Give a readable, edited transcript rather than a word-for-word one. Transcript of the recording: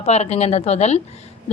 இருக்குங்க இந்த தொதல்.